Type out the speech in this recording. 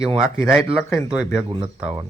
કે હું આખી રાઈટ લખાઈને તોય ભેગું નથી થવાનું.